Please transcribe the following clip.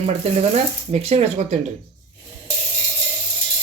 ಮಾಡ್ತೀನಿ, ಇದನ್ನು ಮಿಕ್ಸಿಗೆ ಹಚ್ಕೋತೀನಿ ರೀ.